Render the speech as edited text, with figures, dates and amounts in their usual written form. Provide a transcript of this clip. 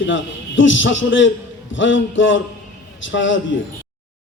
দুঃশাসনের ভয়ঙ্কর ছায়া দিয়ে।